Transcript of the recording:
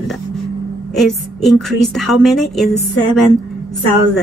It's increased how many? Is 7,000.